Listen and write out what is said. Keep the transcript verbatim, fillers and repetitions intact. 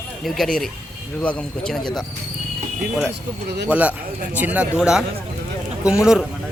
New category విభాగంకి వచ్చిన జత. వాళ్ళ వాళ్ళ చిన్న దూడ పుంగనూరు.